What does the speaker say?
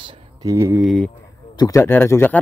Di Jogja, daerah Yogyakarta.